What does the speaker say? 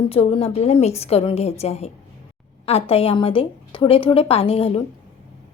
चोळून आपल्याला मिक्स करून घ्यायचे आहे. आता यामध्ये थोडे थोडे पाणी घालून.